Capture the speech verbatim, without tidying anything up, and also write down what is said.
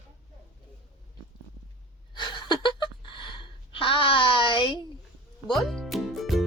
हाय बोल.